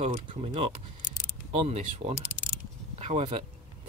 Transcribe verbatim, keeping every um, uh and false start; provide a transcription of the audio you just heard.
Code coming up on this one. However,